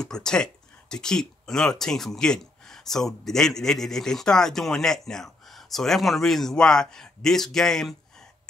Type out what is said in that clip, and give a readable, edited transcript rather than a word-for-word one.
Protect, to keep another team from getting. So they started doing that now. So that's one of the reasons why this game.